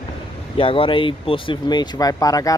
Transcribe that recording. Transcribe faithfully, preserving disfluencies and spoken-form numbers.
E agora aí possivelmente vai para a garagem.